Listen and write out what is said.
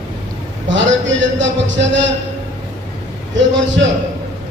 भारतीय जनता पक्षानं हे वर्ष.